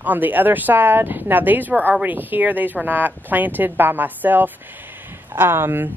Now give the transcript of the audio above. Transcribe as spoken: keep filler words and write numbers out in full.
On the other side. Now these were already here. These were not planted by myself. Um,